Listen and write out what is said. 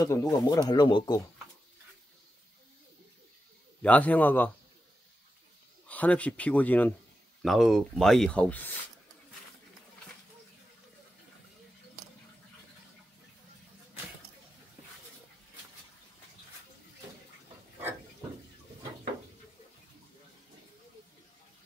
누가 뭐라 할 놈 없고 야생화가 한없이 피고 지는 나의 my house.